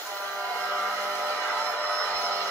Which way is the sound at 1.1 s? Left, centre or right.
Left.